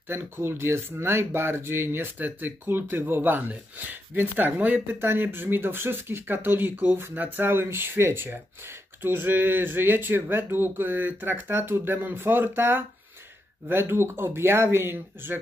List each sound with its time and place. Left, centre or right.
0.4 s speech: right